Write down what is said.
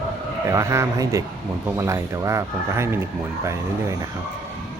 แต่ว่าห้ามให้เด็กหมุนพวงมาลัย แต่ว่าผมก็ให้มินิกหมุนไปเรื่อยๆนะครับ